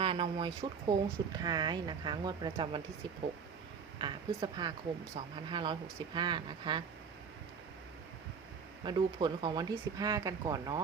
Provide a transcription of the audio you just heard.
ฮานอยชุดโค้งสุดท้ายนะคะ งวดประจำวันที่ 16 พฤษภาคม 2565 นะคะ มาดูผลของวันที่ 15 กันก่อนเนาะ